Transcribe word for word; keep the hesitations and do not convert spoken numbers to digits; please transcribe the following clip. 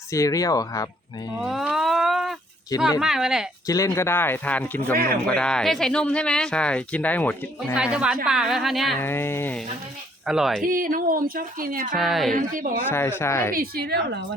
ซีเรียลครับนี่ โอ้ ชอบ กินเล่น มากเลยแหละ กินเล่นก็ได้ ทานกินกับนมก็ได้ เทใส่นมใช่ไหม ใช่กินได้หมด สงสัยจะหวานปากแล้วค่ะเนี่ย ใช่อร่อย ที่น้องโอมชอบกินไงป้า ใช่ ที่บอกว่า ใช่ใช่ ไม่มีซีเรียลเหรอ